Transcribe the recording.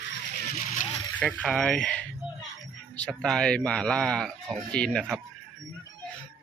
คล้ายๆสไตล์หม่าล่าของจีนนะครับ